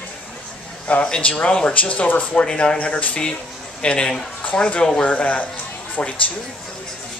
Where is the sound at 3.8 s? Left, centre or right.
Left.